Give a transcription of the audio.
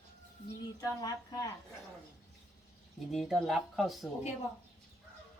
ยินดีต้อนรับค่ะ ยินดีต้อนรับเข้าสู่ โอเคบ่